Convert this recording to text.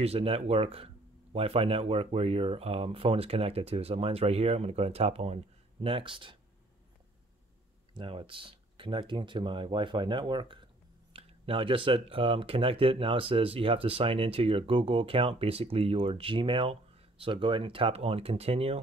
Here's the network, Wi-Fi network where your phone is connected to. So mine's right here. I'm going to go ahead and tap on next. Now it's connecting to my Wi-Fi network. Now I just said connect it. Now it says you have to sign into your Google account, basically your Gmail. So go ahead and tap on continue.